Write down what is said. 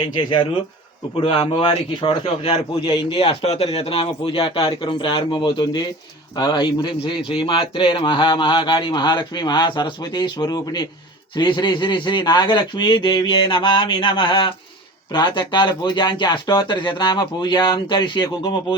చేశారు. ఇప్పుడు అమ్మవారికి షోడశోపచార పూజ అయింది. అష్టోత్తర శతనామ పూజా కార్యక్రమం ప్రారంభమవుతుంది. ఐం హ్రీం శ్రీ శ్రీమాత్రే నమః. మహాకాళి మహాలక్ష్మి మహాసరస్వతి స్వరూపిణి శ్రీ శ్రీ శ్రీ శ్రీ నాగలక్ష్మీ దేవ్యే నమామి నమః. ప్రాతకాల పూజాంచ అష్టోత్తర శతనామ పూజాం కరిష్యే. కుంకుమ పూజ.